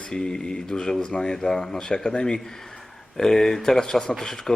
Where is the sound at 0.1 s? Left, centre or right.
Centre.